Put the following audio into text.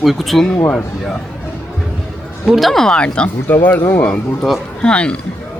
Uyku tulumu vardı ya. Burada mı vardı? Burada vardı ama burada Ha.